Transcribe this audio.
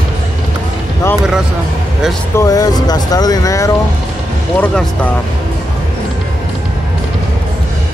No, mi raza, esto es gastar dinero por gastar.